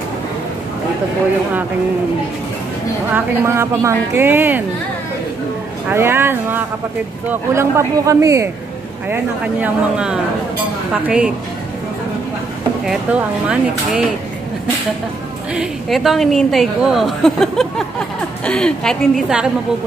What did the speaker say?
Ito po yung aking mga pamangkin. Ayan, mga kapatid ko. Kulang pa po kami. Ayan ang kanyang mga pa-cake. Ito ang money cake. Ito ang hinihintay ko. Kahit hindi sa akin mapupunta.